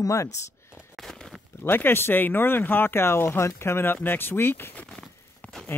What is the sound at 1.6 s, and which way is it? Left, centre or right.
Speech, left.